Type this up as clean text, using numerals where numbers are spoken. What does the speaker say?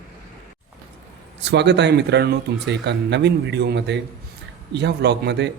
स्वागत आहे मित्रांनो तुमचं एका नवीन व्हिडिओमध्ये. या व्लॉगमध्ये.